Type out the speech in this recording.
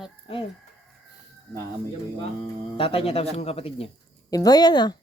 Ay, Naamoy ko yung tatay niya tapos yung kapatid niya. Iba yan ah.